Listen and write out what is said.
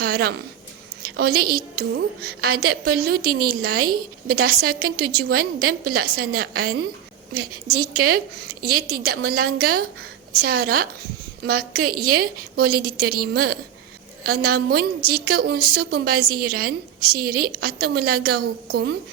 Haram. Oleh itu, adat perlu dinilai berdasarkan tujuan dan pelaksanaan. Jika ia tidak melanggar syarak, maka ia boleh diterima. Namun, jika unsur pembaziran, syirik atau melanggar hukum,